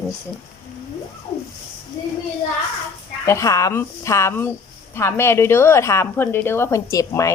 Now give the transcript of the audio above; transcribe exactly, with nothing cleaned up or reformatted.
แต่ถามถามถามแม่ด้วยเด้อถามเพิ่นด้วยเด้อว่าเพิ่นเจ็บไหม.